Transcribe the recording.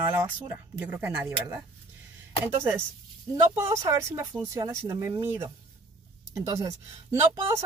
A la basura. Yo creo que a nadie, ¿verdad? Entonces, no puedo saber si me funciona si no me mido. Entonces, no puedo saber.